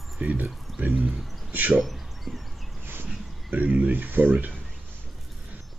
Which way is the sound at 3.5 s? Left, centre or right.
Right.